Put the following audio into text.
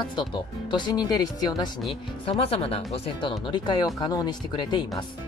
松戸と都心に出る必要なしに様々な路線との乗り換えを可能にしてくれています。